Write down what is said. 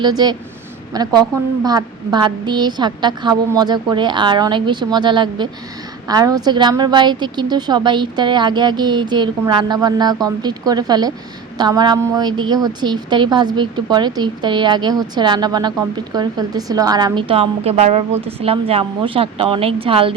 যে মানে কখন ভাত ভাত দিয়ে শাকটা খাবো মজা করে, আর অনেক বেশি মজা লাগবে। আর হচ্ছে গ্রামের বাড়িতে কিন্তু সবাই ইফতারের আগে আগে এই যে এরকম রান্না বান্না কমপ্লিট করে ফেলে। তো আমার আম্মু এদিকে হচ্ছে ইফতারি ভাজবে একটু পরে, তো ইফতারির আগে হচ্ছে রান্না বান্না কমপ্লিট করে ফেলতেছিল। আর আমি তো আম্মুকে বারবার বলতেছিলাম যে আম্মু শাকটা অনেক ঝাল।